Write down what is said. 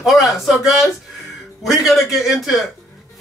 Alright, so guys, we're gonna get into it.